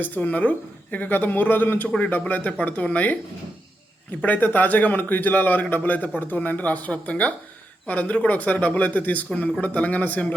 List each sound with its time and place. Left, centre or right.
0.0 s a man's voice: left
4.2 s a man's voice: left